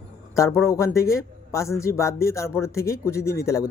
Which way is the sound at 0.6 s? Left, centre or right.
Centre.